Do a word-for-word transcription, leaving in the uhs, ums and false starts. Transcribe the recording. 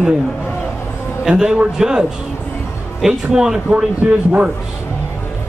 Them. And they were judged, each one according to his works.